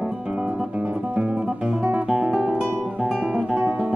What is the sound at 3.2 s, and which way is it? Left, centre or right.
Music, centre.